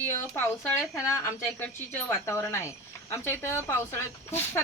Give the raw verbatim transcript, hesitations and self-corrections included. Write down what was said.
पावसाळ्यात आहे ना, आमच्या इकडची जे वातावरण आहे, आमच्या इथं पावसाळ्यात खूप सारे.